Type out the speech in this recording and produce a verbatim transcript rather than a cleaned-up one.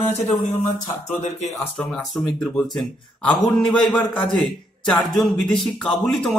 আছে এটা উনি ওনার ছাত্রদেরকে, আশ্রমে আশ্রমিকদের বলছেন, আগুন নিবাইবার কাজে চারজন বিদেশি কাবুলি তোমার।